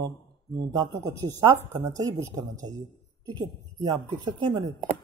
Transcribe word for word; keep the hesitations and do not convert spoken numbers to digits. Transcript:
दांतों को अच्छे से साफ करना चाहिए, ब्रश करना चाहिए। ठीक है, ये आप देख सकते हैं मैंने।